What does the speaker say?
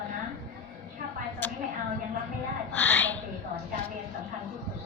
นะ ถ้าไปตอนนี้ไม่เอายังรับไม่ได้ต้องไปป.4ก่อนการเรียนสำคัญที่สุด